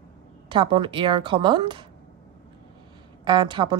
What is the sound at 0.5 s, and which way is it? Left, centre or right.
Speech, centre.